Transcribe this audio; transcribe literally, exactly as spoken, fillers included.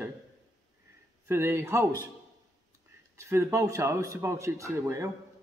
For the holes, for the bolt holes to bolt it to the wheel.